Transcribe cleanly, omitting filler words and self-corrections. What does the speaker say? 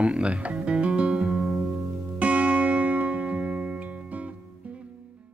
Đơi.